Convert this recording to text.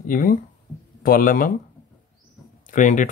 ఇవి 12 mm, ఇక్కడ ఏంటి?